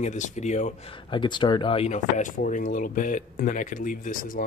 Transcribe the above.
Of this video, I could start, fast forwarding a little bit, and then I could leave this as long.